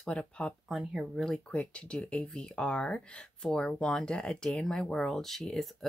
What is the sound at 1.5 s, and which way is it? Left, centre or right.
Speech, left.